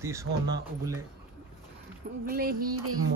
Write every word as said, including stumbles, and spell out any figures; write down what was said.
सोना उगले। उगले हीरे।